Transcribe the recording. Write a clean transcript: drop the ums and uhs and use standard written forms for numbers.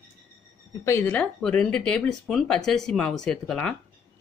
இப்போ இதில் ஒரு 2 டேபிள் ஸ்பூன் பச்சரிசி மாவு சேர்த்துக்கலாம்.